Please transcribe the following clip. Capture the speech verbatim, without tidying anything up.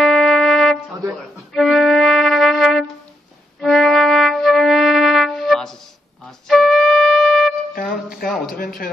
啊对。八十八十七。刚刚刚刚我这边吹。